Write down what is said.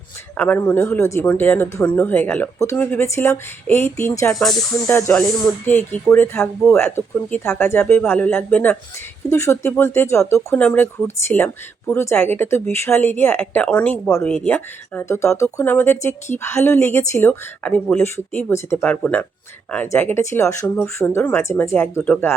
আমার মনে হলো জীবনটা যেন ধন্য হয়ে গেল। প্রথমে ভেবেছিলাম এই 3, 4, 5 ঘন্টা জলের মধ্যে কি করে থাকবো, এতক্ষণ কি থাকা যাবে, ভালো লাগবে না। কিন্তু সত্যি বলতে যতক্ষণ আমরা ঘুরছিলাম, পুরো জায়গাটা তো বিশাল এরিয়া, একটা অনেক বড় এরিয়া, তো ততক্ষণ আমাদের যে কী ভালো লেগেছিল আমি বলে সত্যিই বোঝাতে পারবো না। আর জায়গাটা ছিল অসম্ভব সুন্দর, মাঝে মাঝে এক দুটো গাছ।